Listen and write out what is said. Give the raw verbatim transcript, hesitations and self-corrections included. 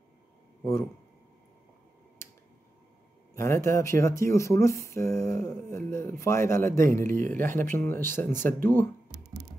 اورو، معناتها باش يغطيو ثلث الفائض على الدين اللي، اللي إحنا باش نسدوه.